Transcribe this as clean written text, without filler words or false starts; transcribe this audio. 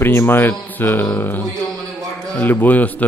Принимает любое.